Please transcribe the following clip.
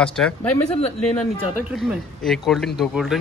Last है। भाई मैं सर लेना नहीं चाहता ट्रिप में। एक कोल्ड ड्रिंक, दो कोल्ड ड्रिंक।